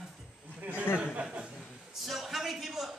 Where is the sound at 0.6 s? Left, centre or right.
Right.